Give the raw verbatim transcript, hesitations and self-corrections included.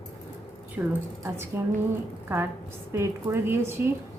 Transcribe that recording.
চলো, আজকে আমি কার্ড স্প্রেড করে দিয়েছি।